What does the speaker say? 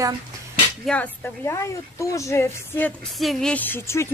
Я оставляю тоже все вещи чуть.